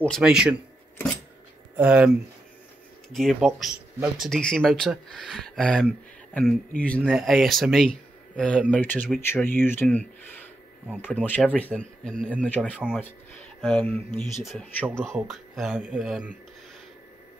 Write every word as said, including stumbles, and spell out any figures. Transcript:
Automation um, gearbox motor, D C motor, um, and using the A S M E uh, motors, which are used in well, pretty much everything in, in the Johnny five. Um, use it for shoulder hug, uh, um,